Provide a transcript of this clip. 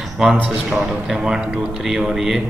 1 से स्टार्ट होते हैं, 1 2 3 और ये।